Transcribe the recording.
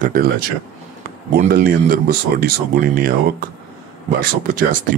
ઘટેલા છે. ગોંડલની અંદર 200-250 ગુણીની આવક 1250થી.